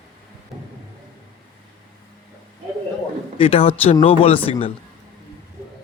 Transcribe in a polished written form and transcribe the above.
এটা হচ্ছে নো বলের সিগন্যাল।